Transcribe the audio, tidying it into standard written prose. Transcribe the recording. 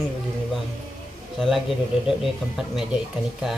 Begini bang, saya lagi duduk-duduk di tempat meja ikan-ikan.